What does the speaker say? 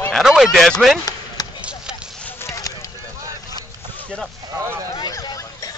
That away, Desmond. Get up.